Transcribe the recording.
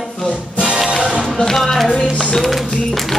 The fire is so deep.